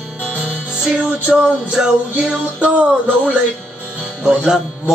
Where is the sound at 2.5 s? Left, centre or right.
Right.